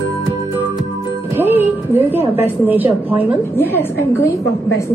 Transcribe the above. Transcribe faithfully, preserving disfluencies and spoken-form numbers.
Hey, do you get a vaccination appointment? Yes, I'm going for vaccination.